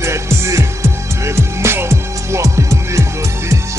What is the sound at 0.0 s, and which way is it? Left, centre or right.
Music, right.